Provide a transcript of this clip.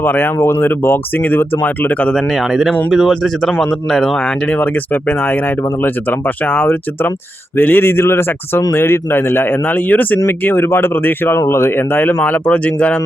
പറയാൻ പോകുന്നത് ഒരു ബോക്സിംഗ് ഇതിവൃത്തമായിട്ടുള്ളൊരു കഥ തന്നെയാണ്. ഇതിന് മുമ്പ് ഇതുപോലത്തെ ഒരു ചിത്രം വന്നിട്ടുണ്ടായിരുന്നു, ആന്റണി വർഗീസ് പെപ്പെ നായകനായിട്ട് വന്നുള്ള ചിത്രം. പക്ഷേ ആ ഒരു ചിത്രം വലിയ രീതിയിലുള്ളൊരു സക്സസ് ഒന്നും നേടിയിട്ടുണ്ടായിരുന്നില്ല. എന്നാൽ ഈ ഒരു സിനിമയ്ക്ക് ഒരുപാട് പ്രതീക്ഷകളാണ് ഉള്ളത്. എന്തായാലും ആലപ്പുഴ ജിംഖാന.